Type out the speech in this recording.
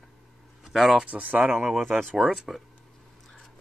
That off to the side, I don't know what that's worth, but.